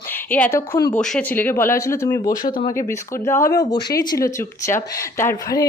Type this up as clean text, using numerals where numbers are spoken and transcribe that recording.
এ এতক্ষণ বসেছিল, একে বলা হয়েছিল তুমি বসো, তোমাকে বিস্কুট দেওয়া হবে, ও বসেই ছিল চুপচাপ। তারপরে।